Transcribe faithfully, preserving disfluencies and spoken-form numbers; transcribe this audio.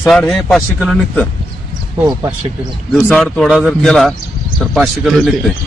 दिवसाआड हे पाचशे किलो निघतं. हो, पाचशे किलो. दिवसाआड तोडा जर केला तर पाचशे किलो निघते.